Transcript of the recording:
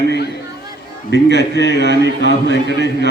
కానీ, బింగి అచ్చయ్య కానీ, కాసు వెంకటేష్.